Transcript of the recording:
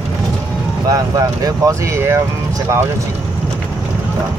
Vâng, vâng, nếu có gì em sẽ báo cho chị. Vâng.